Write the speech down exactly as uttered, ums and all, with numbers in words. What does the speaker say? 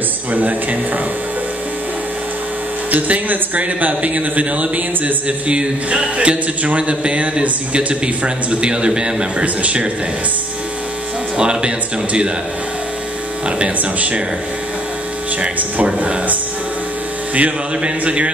Where that came from. The thing that's great about being in the Vanilla Beans is if you get to join the band is you get to be friends with the other band members and share things. A lot of bands don't do that. A lot of bands don't share. Sharing's important to us. Do you have other bands that you're in?